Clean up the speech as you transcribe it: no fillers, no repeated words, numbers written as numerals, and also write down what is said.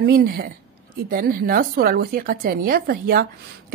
منه. إذا هنا الصورة الوثيقة الثانية فهي.